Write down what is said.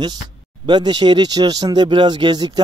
Ben de şehir içerisinde biraz gezdikten